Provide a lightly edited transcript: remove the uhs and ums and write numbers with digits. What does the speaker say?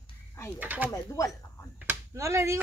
Ay, cómo me duele la mano. No le digo.